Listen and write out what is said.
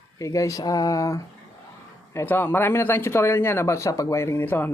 Okay guys, ito, marami na tayong tutorial niyan about sa pag-wiring nito.